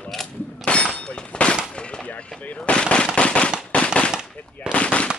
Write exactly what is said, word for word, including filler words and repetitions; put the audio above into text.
Left, but you can over the activator, hit the activator.